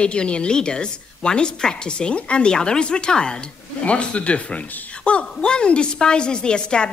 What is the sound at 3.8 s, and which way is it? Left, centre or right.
A woman's voice, left.